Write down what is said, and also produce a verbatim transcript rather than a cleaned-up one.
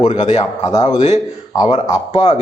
ஒரு கதையாம். அதாவது அவர் அப்பா.